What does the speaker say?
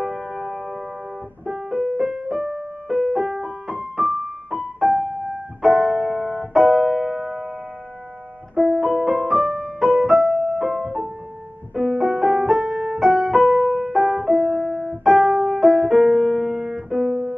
(no speech)